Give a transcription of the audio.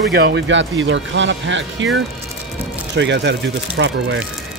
Here we go. We've got the Lorcana pack here. I'll show you guys how to do this the proper way.